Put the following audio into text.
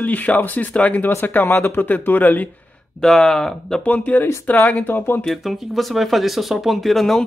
Lixar, você estraga então essa camada protetora ali da ponteira, estraga então a ponteira. Então o que que você vai fazer se a sua ponteira não